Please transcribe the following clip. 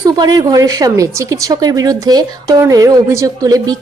সুপারের ঘরের সামনে চিকিৎসকের বিরুদ্ধে আচরণের অভিযোগ তুলে।